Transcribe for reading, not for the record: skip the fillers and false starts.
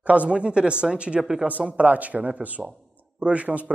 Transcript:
Caso muito interessante de aplicação prática, né, pessoal? Por hoje ficamos por